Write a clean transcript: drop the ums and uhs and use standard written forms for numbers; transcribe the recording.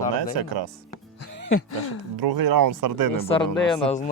Тунець якраз. Другий раунд сардини буде у нас. Сардина.